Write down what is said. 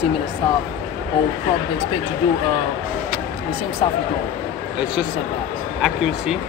Similar stuff, or probably expect to do the same stuff you do? It's just accuracy.